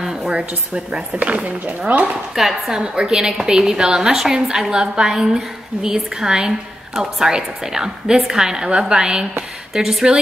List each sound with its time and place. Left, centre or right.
0.0 s a sound: centre
0.7 s a woman's voice: right
1.2 s speech: right
2.3 s speech: centre
2.7 s a woman's voice: centre
9.8 s a woman's voice: centre